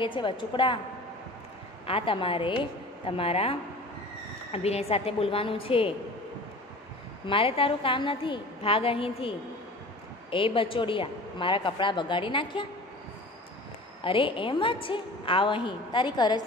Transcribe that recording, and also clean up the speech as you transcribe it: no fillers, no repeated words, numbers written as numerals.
છે બચુકડા. આ તમારે તમારા અભિનય સાથે બોલવાનું છે. મારે તારું કામ નથી, ભાગ અહીંથી. એ બચોડિયા, મારા કપડાં બગાડી નાખ્યા. અરે એમ વાત છે, આવ અહીં, તારી કરચ.